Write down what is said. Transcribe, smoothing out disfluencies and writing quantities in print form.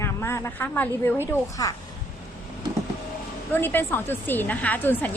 งามมากนะคะ มารีวิวให้ดูค่ะ รุ่นนี้เป็น 2.4 นะคะ จูนสัญ